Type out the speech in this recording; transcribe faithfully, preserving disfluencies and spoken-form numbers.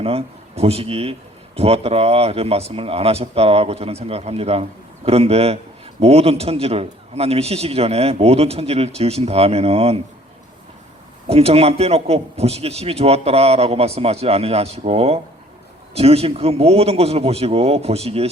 보시기 좋았더라 이런 말씀을 안 하셨다라고 저는 생각을 합니다. 그런데 모든 천지를 하나님이 쉬시기 전에 모든 천지를 지으신 다음에는 궁창만 빼놓고 보시기에 심히 좋았더라라고 말씀하지 아니하시고 지으신 그 모든 것을 보시고 보시기에.